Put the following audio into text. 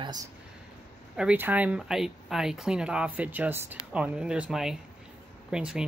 Mess. Every time I clean it off, it just... Oh, and then there's my green screen.